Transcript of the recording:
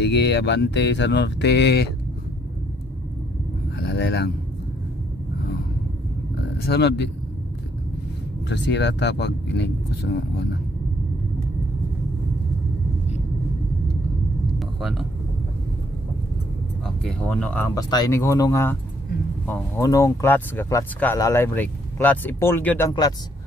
Sige, abante sa norte. Alalay lang. Oh. Sunod di Presira ta pag inig ko sa ano. Ako ano. Okay, hono ang basta inig hono nga. Oh, honong clutch, ga clutch ka, alalay brake. Clutch, i-pull gyud ang clutch.